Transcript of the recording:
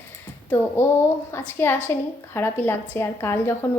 তো ও আজকে আসেনি, খারাপই লাগছে। আর কাল যখন